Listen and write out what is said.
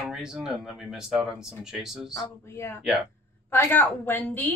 Reason, and then we missed out on some chases. Probably, yeah. Yeah. But I got Wendy.